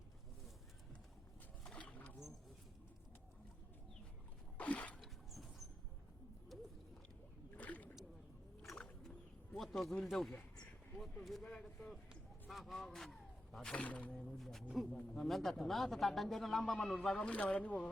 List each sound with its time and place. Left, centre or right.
1.6 s boat: centre
4.5 s a sound: left
4.9 s a sound: centre
7.5 s rowboat: left
8.7 s a sound: centre
9.9 s a man's voice: centre
13.6 s speech: centre
14.3 s a man's voice: centre
17.2 s speech: centre